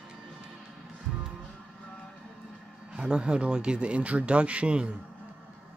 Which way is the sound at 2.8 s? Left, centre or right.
Centre.